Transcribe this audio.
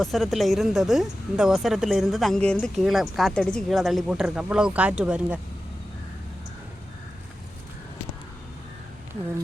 ஒசரத்தில் இருந்தது, இந்த ஒசரத்தில் இருந்தது அங்கேருந்து கீழே காற்றடிச்சு கீழே தள்ளி போட்டிருக்கு. அவ்வளவு காற்று பாருங்க.